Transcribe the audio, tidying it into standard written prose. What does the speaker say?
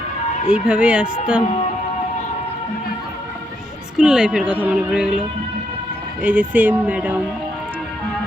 এইভাবেই আসতাম। স্কুল লাইফের কথা মনে পড়ে গেল। এই যে সেম ম্যাডাম।